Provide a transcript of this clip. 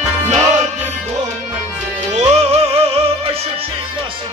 نار دِل گوٚو منزل۔ او، عشق چھُے مس۔